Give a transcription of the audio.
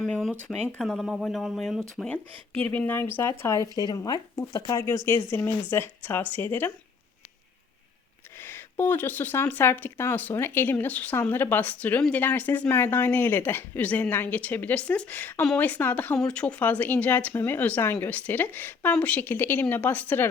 Unutmayın. Kanalıma abone olmayı unutmayın. Birbirinden güzel tariflerim var. Mutlaka göz gezdirmenizi tavsiye ederim. Bolca susam serptikten sonra elimle susamları bastırıyorum. Dilerseniz merdane ile de üzerinden geçebilirsiniz. Ama o esnada hamuru çok fazla inceltmemeye özen gösterin. Ben bu şekilde elimle bastırarak